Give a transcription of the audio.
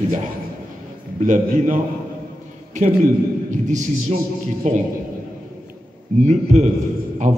الفلاحة. بلا بينا كامل les décisions qui tombent ne peuvent.